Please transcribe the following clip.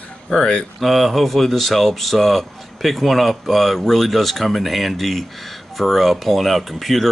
All right, hopefully this helps. Pick one up. Really does come in handy for pulling out computer.